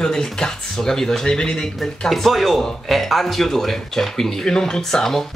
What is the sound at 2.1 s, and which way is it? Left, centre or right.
Speech, centre.